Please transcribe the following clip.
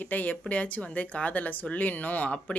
கிட்ட எப்படியாச்சும் வந்து காதலை சொல்லிடணும் அப்படி.